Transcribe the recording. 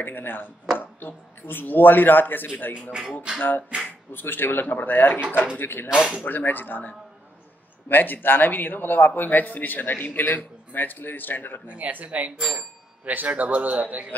Batting करने आना, तो उस वो वाली रात कैसे बिताई, मतलब वो कितना उसको स्टेबल रखना पड़ता है यार कि कल मुझे खेलना है और ऊपर से मैच जिताना है। मैच जिताना भी नहीं है तो मतलब आपको एक मैच फिनिश करना है, टीम के लिए मैच के लिए स्टैंडर्ड रखना है। ऐसे टाइम पे प्रेशर डबल हो जाता है कि।